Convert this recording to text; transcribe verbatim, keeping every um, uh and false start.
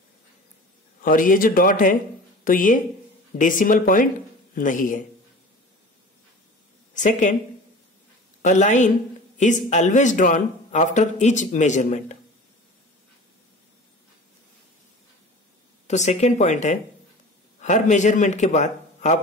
और ये जो डॉट है तो ये डेसिमल पॉइंट नहीं है। Second, a line is always drawn after each measurement. तो सेकेंड पॉइंट है, हर मेजरमेंट के बाद आप।